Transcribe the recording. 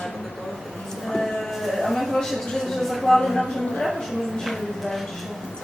Готове фінансування. А ми гроші туди вже заклали, нам вже не треба, що ми нічого не виділяємо, чи що?